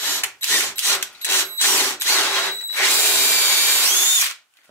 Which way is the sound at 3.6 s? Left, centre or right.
Left.